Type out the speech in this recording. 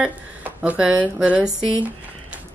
Okay, let us see.